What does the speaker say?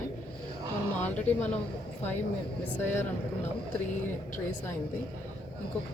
మనం already 5 miss అయ్యారు అనుకున్నాం, 3 ట్రేస్ అయింది. ఇంకొక